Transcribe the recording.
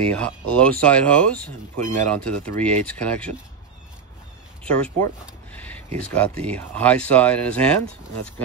The low side hose and putting that onto the 3/8 connection service port. He's got the high side in his hand. That's